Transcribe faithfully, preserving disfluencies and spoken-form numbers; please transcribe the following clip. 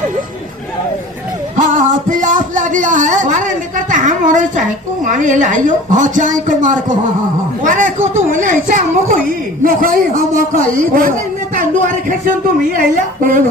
हाँ हाँ, प्यास लगी है। वारे निकलता हम और चाहे को मानी एले आइयो। हाँ, चाय को मार को, हाँ हाँ हाँ। वारे को तू मने ऐसा मकोई। मकई, हाँ मकई। वारे नेता लुआरे खेसन तुम ही आइला। ओ।